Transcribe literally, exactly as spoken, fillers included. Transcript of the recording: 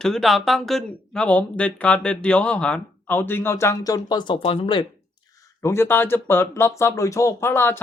ถือดาบตั้งขึ้นนะครับผมเด็ดขาดเด็ดเดี่ยวห้าวหาญเอาจริงเอาจังจนประสบความสำเร็จ ดวงชะตาจะเปิดรับทรัพย์โดยโชคพระราชา